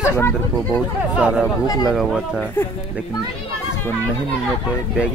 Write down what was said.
बंदर को बहुत सारा भूख लगा हुआ था, लेकिन इसको नहीं मिलने पर।